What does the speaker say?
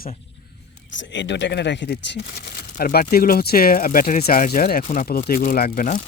এই দুটো এখানে রেখে দিচ্ছি। আর বাড়তি এগুলো হচ্ছে ব্যাটারি চার্জার, এখন আপাতত এগুলো লাগবে না।